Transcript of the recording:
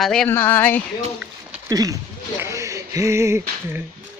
เล่นหน่อย